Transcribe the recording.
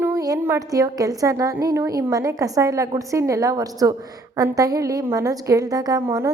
ನೀನು ಏನು ಮಾಡ್ತೀಯೋ ಕೆಲಸನ, ನೀನು ಈ ಮನೆ ಕಸ ಎಲ್ಲ ಗುಡಿಸಿ ನೆಲ ಒರೆಸು ಅಂತ ಹೇಳಿ ಮನೋಜ್ಗೆ ಹೇಳಿದಾಗ ಮನೋಜ್.